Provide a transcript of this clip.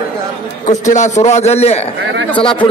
कुस्तीला सुरुवात झाली आहे. चला.